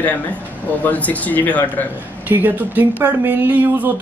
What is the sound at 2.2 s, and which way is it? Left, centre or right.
Speech, right.